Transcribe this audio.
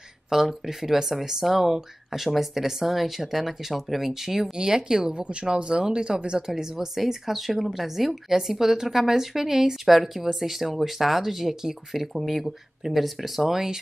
Falando que preferiu essa versão, achou mais interessante, até na questão do preventivo. E é aquilo, vou continuar usando e talvez atualize vocês, caso chegue no Brasil, e assim poder trocar mais experiência. Espero que vocês tenham gostado de ir aqui conferir comigo primeiras impressões.